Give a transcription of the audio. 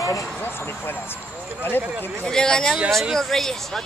Le gané a los Reyes.